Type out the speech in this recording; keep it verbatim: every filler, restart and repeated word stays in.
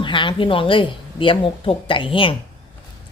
หางพี่น้องเอ้ยเดี๋ยวหมกทกใจแห้ง